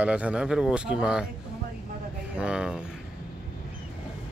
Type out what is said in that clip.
था ना फिर वो उसकी माँ। हाँ।